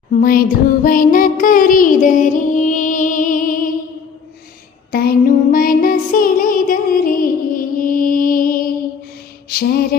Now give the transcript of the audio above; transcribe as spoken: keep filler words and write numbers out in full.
ಮಧುವನ ಕರೆದರೆ, ತನು ಮನ ಸೆಳೆದರೆ. ಶರ.